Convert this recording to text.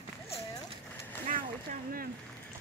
Hello. Now we found them.